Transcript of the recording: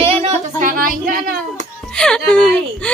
Ayan o, tapos kakain ka na. Kakain.